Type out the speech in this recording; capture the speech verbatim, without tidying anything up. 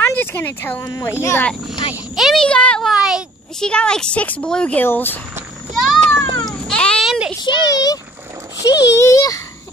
I'm just gonna tell them what you No, got. Emmy got like, she got like six bluegills. No. And she, she.